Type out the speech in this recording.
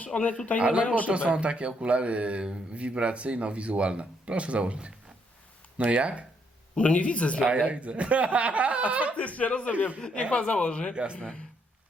One tutaj nie mają Ale bo to szybek. są takie okulary wibracyjno-wizualne. Proszę założyć. No i jak? No nie widzę zmiany. A ja widzę. Faktycznie, rozumiem. Niech pan założy. Jasne.